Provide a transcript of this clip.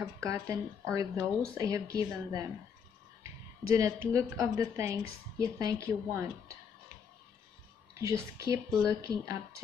Have gotten or those I have given them. Do not look of the things you think you want. Just keep looking up to.